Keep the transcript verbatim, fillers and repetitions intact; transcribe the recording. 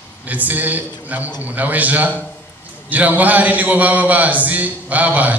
Ndetse na murumuna we Jean, ngira ngo ahari nibo baba bazi babanye.